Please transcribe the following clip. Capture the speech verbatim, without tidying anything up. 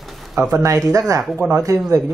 Ở phần này thì tác giả cũng có nói thêm về.